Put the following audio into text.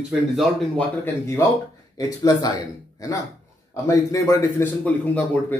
Which when dissolved in water can give out H plus ion, है ना। अब मैं इतने बड़े डेफिनेशन को लिखूंगा बोर्ड पे।